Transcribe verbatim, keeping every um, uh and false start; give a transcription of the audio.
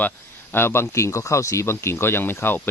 บางกิ่งก็เข้าสีบางกิ่งก็ยังไม่เข้า